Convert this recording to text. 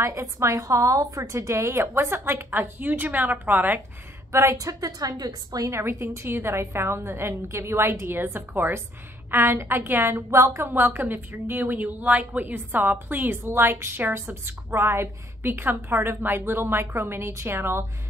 It's my haul for today. It wasn't like a huge amount of product, but I took the time to explain everything to you that I found and give you ideas, of course. And again, welcome, welcome. If you're new and you like what you saw, please like, share, subscribe, become part of my little micro mini channel.